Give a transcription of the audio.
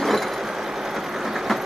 (no speech)